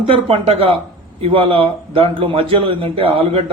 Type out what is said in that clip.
అంతర్ పంటగా ఇవాళ దాంట్లో మధ్యలో ఏంటంటే ఆలుగడ్డ.